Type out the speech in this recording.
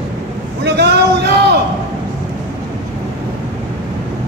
¡Uno cada uno!